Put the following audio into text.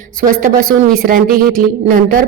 स्वस्थ बसून विश्रांती घेतली. नंतर.